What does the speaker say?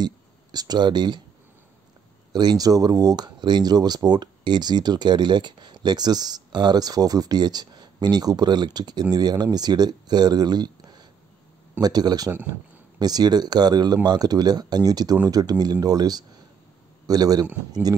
Stradale, Range Rover Vogue, Range Rover Sport, 8 seater Cadillac, Lexus RX 450h, Mini Cooper electric എന്നിവയാണ് മെസ്സിയുടെ കാറുകളിൽ മറ്റ് collection. മെസ്സിയുടെ കാറുകളുടെ market വില $598 മില്യൺ വില വരും. ഇന്ത്യൻ.